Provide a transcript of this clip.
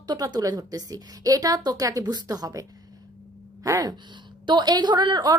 সত্যটা তুলে ধরতেছি, এটা তোকে আগে বুঝতে হবে। হ্যাঁ, তো এই ধরনের।